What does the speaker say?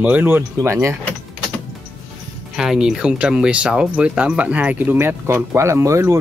Mới luôn quý bạn nhé. 2016 với 8 vạn 2 km còn quá là mới luôn.